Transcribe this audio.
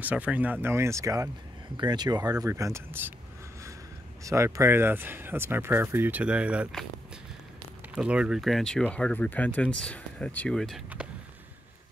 Suffering, not knowing it's God who grants you a heart of repentance. So I pray that, that's my prayer for you today, that the Lord would grant you a heart of repentance, that you would